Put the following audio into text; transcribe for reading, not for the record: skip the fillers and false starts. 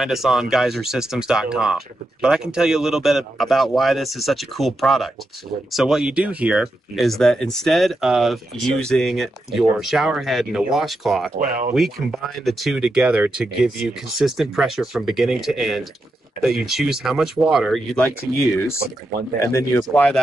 Find us on geysersystems.com. But I can tell you a little bit about why this is such a cool product. So what you do here is that instead of using your shower head and a washcloth, we combine the two together to give you consistent pressure from beginning to end, that you choose how much water you'd like to use, and then you apply that.